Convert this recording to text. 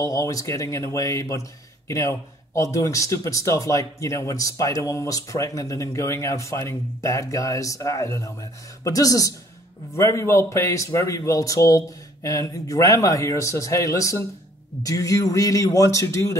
Always getting in the way, but, you know, all doing stupid stuff like, you know, when Spider-Woman was pregnant and then going out fighting bad guys. I don't know, man. But this is very well paced, very well told. And Grandma here says, hey, listen, do you really want to do